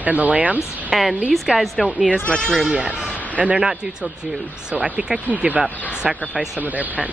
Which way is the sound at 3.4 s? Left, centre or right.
Right.